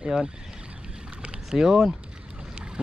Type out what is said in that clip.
Yun. So yun.